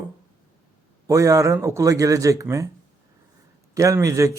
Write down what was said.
O yarın okula gelecek mi? Gelmeyecek.